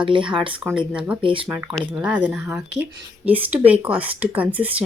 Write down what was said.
ಆಗಲೇ ಆಡಿಸ್ಕೊಂಡಿದ್ನಲ್ವ, ಪೇಸ್ಟ್ ಮಾಡ್ಕೊಂಡಿದ್ನಲ್ಲ, ಅದನ್ನು ಹಾಕಿ ಎಷ್ಟು ಬೇಕೋ ಅಷ್ಟು.